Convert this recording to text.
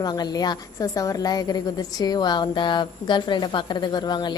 வருவாங்க இல்லையா? ஸோ சவரில் எகிரி குதிச்சு அந்த கேர்ள் ஃப்ரெண்டை பார்க்கறதுக்கு வருவாங்க இல்லையா?